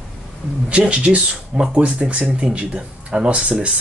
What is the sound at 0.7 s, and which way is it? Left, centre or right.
Speech, right.